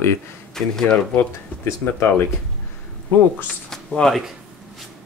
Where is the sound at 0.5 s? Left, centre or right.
Centre.